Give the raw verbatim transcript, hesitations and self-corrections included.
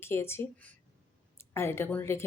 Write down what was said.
খেয়েছি। আর এটা কোনো রেখে।